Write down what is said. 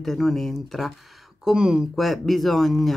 Non entra. Comunque bisogna.